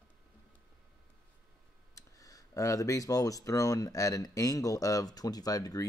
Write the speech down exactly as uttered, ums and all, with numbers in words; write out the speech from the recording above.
Uh, the baseball was thrown at an angle of twenty-five degrees.